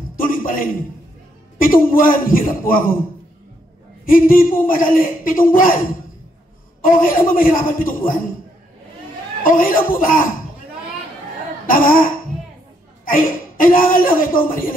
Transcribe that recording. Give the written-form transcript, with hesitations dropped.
Tuloy pa rin. 7 buwan, hirap po ako. Hindi po madali, 7 buwan. Okay lang ba mahirapan 7 buwan? Okay lang po ba? Tama? Ay, kailangan lang ito, Maria.